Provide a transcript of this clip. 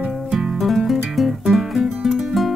(no speech)